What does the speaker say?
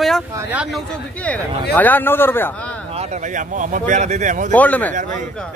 भैया? 1900 बिकेगा। 1900 रुपया। हाँ भैया, हम प्यारा दे दे, कोल्ड में।